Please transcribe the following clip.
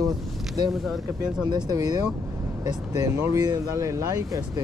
Déjenme saber qué piensan de este video. No olviden darle like.